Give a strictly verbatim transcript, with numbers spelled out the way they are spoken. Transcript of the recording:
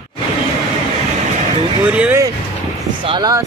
धूप हो रही है वे साला।